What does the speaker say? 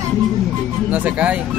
No se cae.